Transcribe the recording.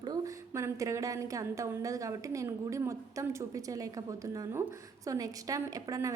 మనం తిరగడానికి అంత ఉండదు కాబట్టి నేను గుడి మొత్తం చూపించలేకపోతున్నాను. So next time ఎప్పుడన్నా.